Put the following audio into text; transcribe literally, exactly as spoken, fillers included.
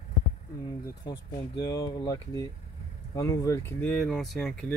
Le transpondeur, la clé, la nouvelle clé, l'ancienne clé.